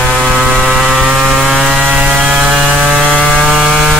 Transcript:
(no speech)